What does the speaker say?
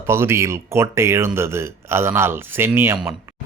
பகுதியில் கோட்டை எழுந்தது. அதனால் சென்னியம்மன்.